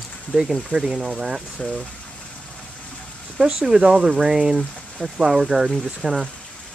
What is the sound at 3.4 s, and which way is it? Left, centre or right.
Speech, centre.